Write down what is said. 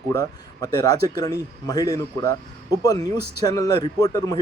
ಕೂಡ, ಮತ್ತು ರಾಜಕಾರಣಿ ಮಹಿಳೆಯೂ ಕೂಡ, ಒಬ್ಬ ನ್ಯೂಸ್ ಚಾನೆಲ್ನ ರಿಪೋರ್ಟರ್ ಮಹಿಳೆ.